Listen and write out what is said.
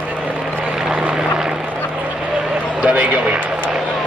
Dat weet ik ook niet.